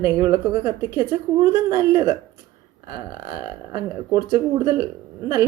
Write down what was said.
നെയ്വിളക്കൊക്കെ കത്തിക്കുക വെച്ചാൽ കൂടുതൽ നല്ലത്, കുറച്ച് കൂടുതൽ നല്ല.